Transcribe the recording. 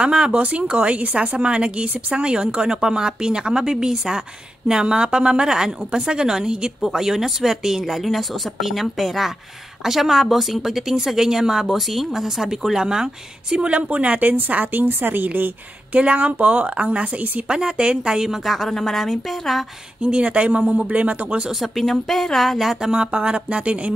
Mga bossing ko ay isa sa mga nag-iisip sa ngayon kung ano pa mga pinakamabibisa na mga pamamaraan upang sa ganon higit po kayo na swertein lalo na sa usapin ng pera. Asya mga bossing, pagdating sa ganyan mga bossing, masasabi ko lamang, simulan po natin sa ating sarili. Kailangan po ang nasa isipan natin, tayo magkakaroon ng maraming pera, hindi na tayo mamumblema tungkol sa usapin ng pera, lahat ng mga pangarap natin ay